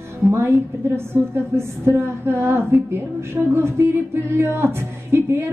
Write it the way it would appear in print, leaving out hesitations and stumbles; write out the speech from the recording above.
Моих предрассудков и страхов, и первых шагов переплет, и первых.